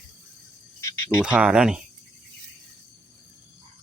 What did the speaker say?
ดูท่าแล้วนี่